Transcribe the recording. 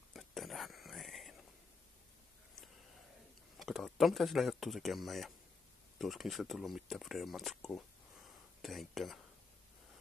Että niin. Katsotaan, mitä sillä joutuu tekemään, ja tuskin se tullut mitään videomatskua tehinkään.